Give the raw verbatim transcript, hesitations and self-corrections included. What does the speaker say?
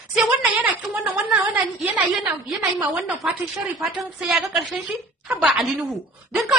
Sai wannan yana kin wannan, wannan wannan yana yana yana yi ma wannan fatan sharri, fatan sai ya ga ƙarshen shi. Haba Ali Nuhu, dan kawai.